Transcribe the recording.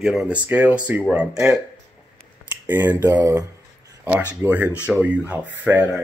Get on the scale, see where I'm at, and I should go ahead and show you how fat I